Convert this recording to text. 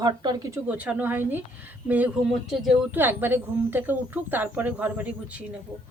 ঘরটর কিছু গোছানো হয়নি, মেয়ে ঘুমোচ্ছে যেহেতু, একবারে ঘুম থেকে উঠুক তারপরে ঘর বাড়ি গুছিয়ে নেব।